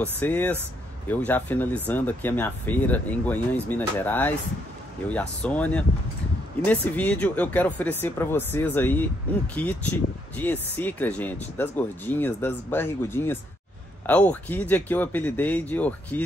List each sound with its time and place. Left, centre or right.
0.0 s speech: centre